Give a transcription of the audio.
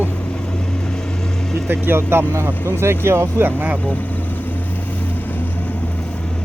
มีตะเกียวต่ำนะครับต้องใช้เกียวเอาเฟืองนะครับผม